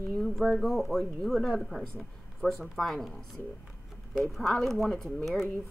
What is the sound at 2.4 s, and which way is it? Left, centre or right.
Speech, left.